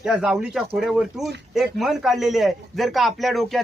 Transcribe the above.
या जावलीच्या खोऱ्यावरतून एक म्हण काढलेली आहे, जर का आपल्या डोक्यात.